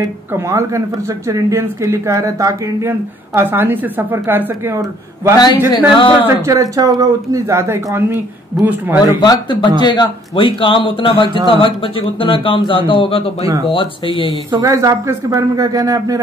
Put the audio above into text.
कमाल का infrastructure Indians के लिए कह रहा है ताकि इंडियन आसानी से सफर कर सकें और वाकई जितना इंफ्रास्ट्रक्चर अच्छा होगा उतनी ज्यादा इकोनॉमी बूस्ट मारेगी और वक्त बचेगा, वही काम उतना वक्त जितना वक्त बचेगा उतना काम ज्यादा होगा। तो भाई बहुत सही है ये। सो गाइस आपका इसके बारे में क्या कहना है? अपने।